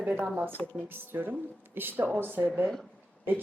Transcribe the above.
Bahsetmek istiyorum. İşte OSB.